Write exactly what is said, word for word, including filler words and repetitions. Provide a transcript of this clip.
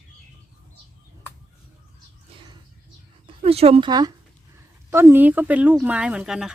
ท่านผู้ชมคะ ต้นนี้ก็เป็นลูกไม้เหมือนกันนะคะ